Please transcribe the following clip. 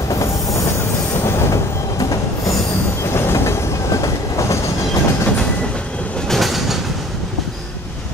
(no speech)